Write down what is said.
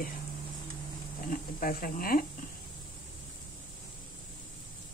Tak nak tebal sangat.